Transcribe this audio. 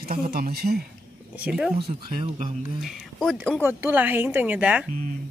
Tangka tonai se. Sido. Musu khayo kaham ge. O ungko tula heng tongya da.